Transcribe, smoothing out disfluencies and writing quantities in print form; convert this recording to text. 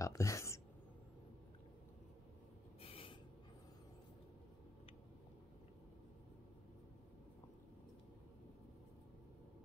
About this.